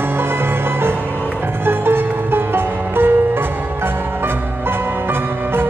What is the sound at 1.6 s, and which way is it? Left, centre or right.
Music, right.